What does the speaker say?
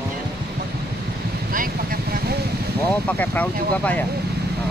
Naik pakai perahu. Oh, pakai perahu juga, Pak ya?